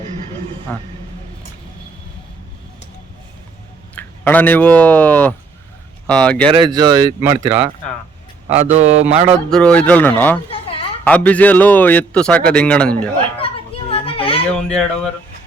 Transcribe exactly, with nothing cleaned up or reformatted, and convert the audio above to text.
ಹಾಂ ಅಣ್ಣ, ನೀವು ಗ್ಯಾರೇಜ್ ಇದು ಮಾಡ್ತೀರಾ? ಹಾಂ. ಅದು ಮಾಡೋದ್ರು ಇದ್ರಲ್ಲೂ ಆ ಬ್ಯುಸಿಯಲ್ಲೂ ಎತ್ತು ಸಾಕೋದು ಹೆಂಗಣ್ಣ ನಿಮಗೆ? ಬೆಳಿಗ್ಗೆ ಒಂದೆರಡು ಅವರ್.